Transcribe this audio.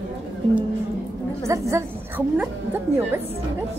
Rất rất không nứt, rất nhiều vết.